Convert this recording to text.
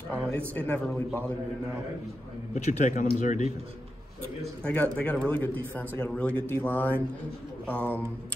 It never really bothered me, no. What's your take on the Missouri defense? They got a really good defense. They got a really good D line.